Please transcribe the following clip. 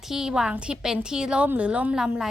ที่วางที่เป็นที่ร่มหรือร่มลำไร